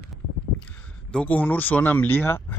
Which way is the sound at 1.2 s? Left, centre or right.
Left.